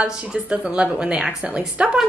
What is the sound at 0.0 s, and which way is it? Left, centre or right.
A woman's voice, centre.